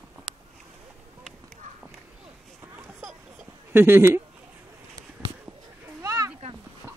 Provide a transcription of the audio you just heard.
Иди ко мне.